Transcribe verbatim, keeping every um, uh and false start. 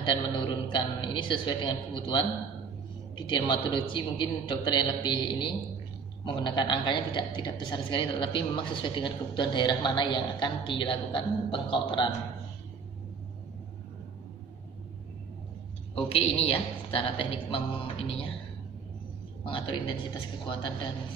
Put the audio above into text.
Dan menurunkan ini sesuai dengan kebutuhan. Di dermatologi mungkin dokter yang lebih ini menggunakan angkanya tidak tidak besar sekali, tetapi memang sesuai dengan kebutuhan daerah mana yang akan dilakukan pengkauteran. Oke, ini ya cara teknik mem, ininya mengatur intensitas kekuatan dan.